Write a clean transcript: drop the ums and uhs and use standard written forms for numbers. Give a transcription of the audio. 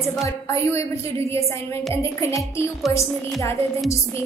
It's about, are you able to do the assignment? And they connect to you personally rather than just being